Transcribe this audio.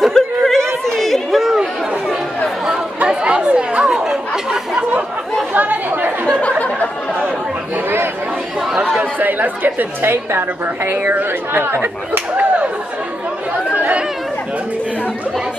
Crazy. That's awesome. I was going to say, let's get the tape out of her hair.